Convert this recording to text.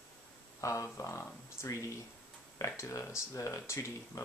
of 3D back to the 2D mode.